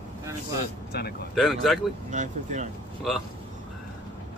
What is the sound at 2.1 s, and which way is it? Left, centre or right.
Speech, right.